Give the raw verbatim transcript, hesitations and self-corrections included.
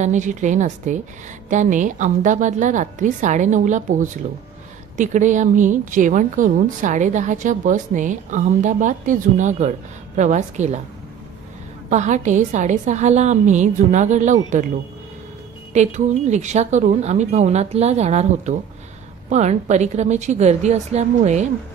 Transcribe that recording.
जी train असते त्याने अहमदाबादला रात्री साडेनऊला पोहोचलो. तिकडे आम्ही जेवण करून साडेदहाच्या बसने अहमदाबाद ते जुनागड प्रवास केला. पहाटे साडेसहाला आम्ही जुनागडला उतरलो. तेथून रिक्षा करून आम्ही भवनाथला जाणार होतो, पण परिक्रमेची गर्दी असल्यामुळे.